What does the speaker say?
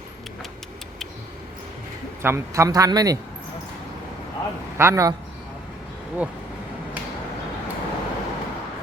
ทำทันไหมนี่ ทันเหรอ โอ้